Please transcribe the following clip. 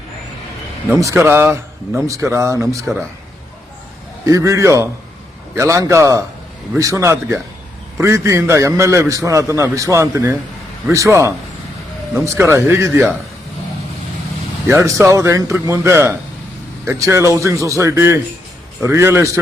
ನಮಸ್ಕಾರ, ನಮಸ್ಕಾರ, ನಮಸ್ಕಾರ. ಈ ವಿಡಿಯೋ ಯಲಹಂಕ ವಿಶ್ವನಾಥ್ಗೆ. ಪ್ರೀತಿಯಿಂದ MLA ವಿಶ್ವನಾಥನ ವಿಶ್ವ ಅಂತೀನಿ. ವಿಶ್ವ, ನಮಸ್ಕಾರ, ಹೇಗಿದ್ಯಾ? 2008ಕ್ಕೆ ಮುಂದೆ HAL housing society, real estate.